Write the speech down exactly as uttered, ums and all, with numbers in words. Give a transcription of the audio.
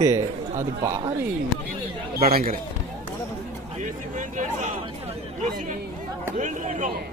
ಅದು ಭಾರಿ. ಬೇಡ ಹಂಗಾರೆ.